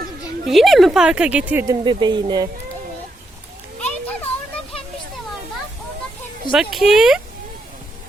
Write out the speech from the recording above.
Yine mi parka getirdin bebeğini? Evet ama orada pembiş de var bak. Orada pembiş de var. Bakayım.